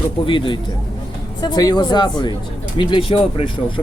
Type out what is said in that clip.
Проповідуйте. Це його колись. заповідь. Він для чого прийшов? Щоб